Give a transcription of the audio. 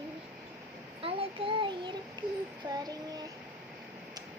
அழகா இருக்கு பாருங்க.